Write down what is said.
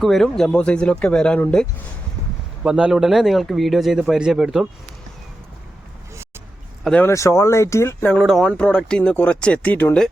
വരും, ജംബോ സൈസിലൊക്കെ വരാനുണ്ട്. വന്നാൽ ഉടനെ നിങ്ങൾക്ക് വീഡിയോ ചെയ്ത് പരിചയപ്പെടുത്തും. അതേപോലെ ഷോൾ നൈറ്റിയിൽ ഞങ്ങളുടെ ഓൺ പ്രോഡക്റ്റ് ഇന്ന് കുറച്ച് എത്തിയിട്ടുണ്ട്.